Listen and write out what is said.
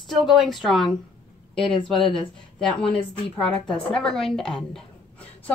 Still going strong. It is what it is. That one is the product that's never going to end. So